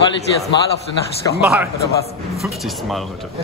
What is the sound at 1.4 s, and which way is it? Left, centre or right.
Speech, centre.